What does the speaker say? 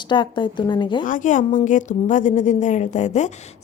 ಆಗ್ತಾ ಇತ್ತು ನನಗೆ. ಹಾಗೆ ಅಮ್ಮಂಗೆ ತುಂಬ ದಿನದಿಂದ ಹೇಳ್ತಾ ಇದ್ದೆ.